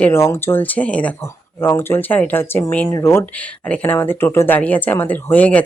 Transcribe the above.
রং চলছে, এই দেখো রং চলছে। আর এটা হচ্ছে মেন রোড, আর এখানে আমাদের টোটো দাঁড়িয়ে আছে, আমাদের হয়ে গেছে।